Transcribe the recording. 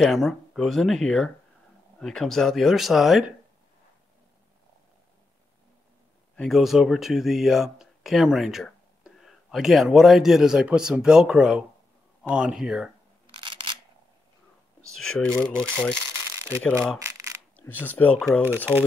Camera goes into here, and it comes out the other side and goes over to the CamRanger. Again, what I did is I put some Velcro on here just to show you what it looks like. Take it off. It's just Velcro that's holding.